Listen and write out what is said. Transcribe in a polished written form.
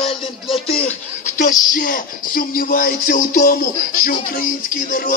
Для тих, хто ще сумнівається у тому, що український народ.